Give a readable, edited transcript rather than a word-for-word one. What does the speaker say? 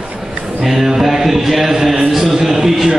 And now back to the jazz band. This one's going to feature